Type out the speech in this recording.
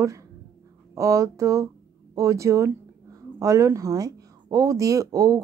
অত, ওজন, অলন হয়। ঔ দিয়ে ঔ।